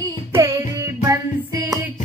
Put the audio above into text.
तेरी बंसी।